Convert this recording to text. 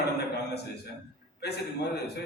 நடந்த கான்வர்சேஷன் பேசிட்டு இருக்கும்போது.